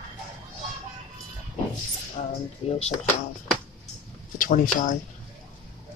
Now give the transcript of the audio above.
And we also have for 25.